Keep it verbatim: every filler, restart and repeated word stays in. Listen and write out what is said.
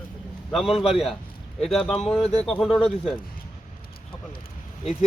ব্রাহ্মণবাড়িয়া। এটা ব্রাহ্মণবাড়িয়াতে কখন রওনা দিচ্ছেন? সকালে। এই।